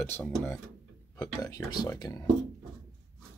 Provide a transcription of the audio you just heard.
So I'm going to put that here so I can.